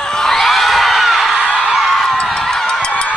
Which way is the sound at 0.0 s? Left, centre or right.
Centre.